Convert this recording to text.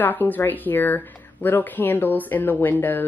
Stockings right here, little candles in the windows.